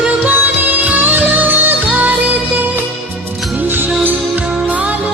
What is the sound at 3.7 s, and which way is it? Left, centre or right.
Music, right.